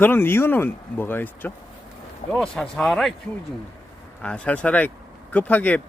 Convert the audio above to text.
그런 이유는 뭐가 있죠? 요 살살하게 키우지 뭐. 아, 살살하게 급하게.